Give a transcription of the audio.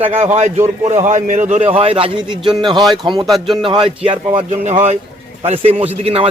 টাকায় হয়, জোর করে হয়, মেরে ধরে হয়, রাজনীতির জন্য হয়, ক্ষমতার জন্য হয়, চেয়ার পাওয়ার জন্য হয়, তাহলে সেই মসজিদে কি নামাজ?